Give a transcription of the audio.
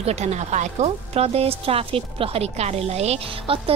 दुर्घटना भएको प्रदेश ट्राफिक प्रहरी कार्यालय।